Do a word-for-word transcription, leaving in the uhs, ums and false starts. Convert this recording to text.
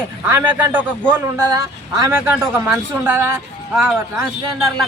ఆమె కంటే ఒక గోల్ ఉండదా? ఆమె కంటే ఒక మనసు ఉండదా? ఆ ట్రాన్స్జెండర్ల.